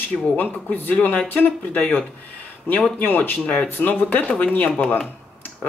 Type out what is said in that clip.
Его, он какой-то зеленый оттенок придает. Мне вот не очень нравится. Но вот этого не было.